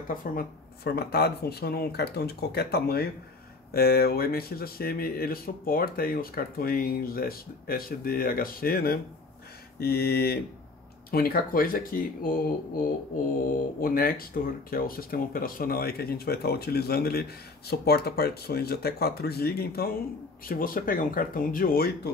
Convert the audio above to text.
Está formatado, funciona um cartão de qualquer tamanho. O MSXSM ele suporta aí os cartões SDHC, né? E a única coisa é que o Nextor, que é o sistema operacional aí que a gente vai estar utilizando, ele suporta partições de até 4 GB. Então, se você pegar um cartão de 8,